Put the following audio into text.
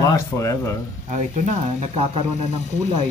Last forever. Ah, ito na, nagkakaroon na ng kulay.